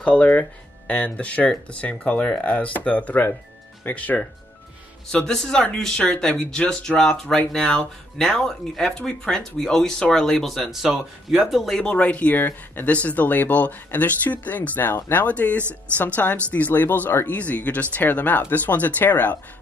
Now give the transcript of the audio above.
Color and the shirt the same color as the thread. Make sure. So this is our new shirt that we just dropped right now. Now, after we print, we always sew our labels in. So you have the label right here, and this is the label. And there's two things now. Nowadays, sometimes these labels are easy. You could just tear them out. This one's a tear out.